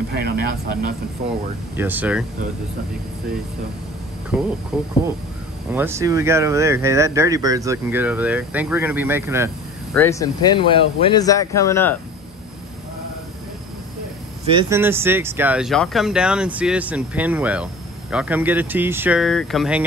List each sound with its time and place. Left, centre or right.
0.1 s speech: right
1.8 s speech: centre
4.3 s speech: centre
9.9 s speech: centre
14.6 s speech: centre